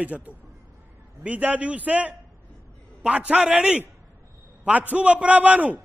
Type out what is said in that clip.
જતું. બીજા દિવસે પાછા રેડી, પાછું વપરાવાનું.